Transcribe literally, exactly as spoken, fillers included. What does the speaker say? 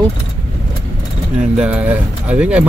And uh, I think I might.